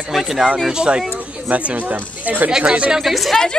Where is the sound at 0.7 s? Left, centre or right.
Centre.